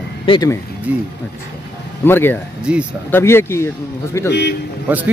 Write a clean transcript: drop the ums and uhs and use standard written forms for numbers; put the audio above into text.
पेट में? जी। अच्छा, मर गया है? जी सर। तब ये कि हॉस्पिटल?